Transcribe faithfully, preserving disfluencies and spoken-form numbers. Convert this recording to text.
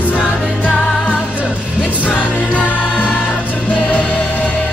Running after, it's running after me.